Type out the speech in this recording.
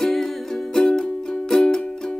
Do.